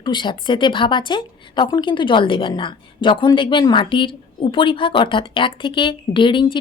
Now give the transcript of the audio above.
একটু স্যাঁতস্যাঁতে ভাব আছে, তখন কিন্তু জল দেবেন না। যখন দেখবেন মাটির উপরিভাগ অর্থাৎ 1 থেকে 1.5 ইঞ্চি।